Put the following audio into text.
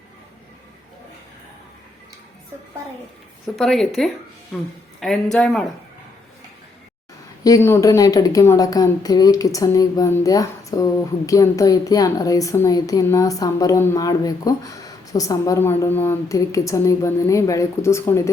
Super ಆಗೈತಿ. Super ಆಗೈತಿ. Enjoy ಮಾಡು. ಈಗ ನೋಡ್ರಿ, ನೈಟ್ ಅಡುಗೆ ಮಾಡೋಕೆ ಅಂಥೇಳಿ ಕಿಚನಿಗೆ ಬಂದೆ. ಸೊ ಹುಗ್ಗಿ ಅಂತೂ ಐತಿ, ರೈಸನ್ನು ಐತಿ, ಇನ್ನು ಸಾಂಬಾರು ಒಂದು ಮಾಡಬೇಕು. ಸೊ ಸಾಂಬಾರು ಮಾಡೋಣ ಅಂಥೇಳಿ ಕಿಚನಿಗೆ ಬಂದೀನಿ. ಬೇಳೆ ಕುದಿಸ್ಕೊಂಡಿದ್ದೆ.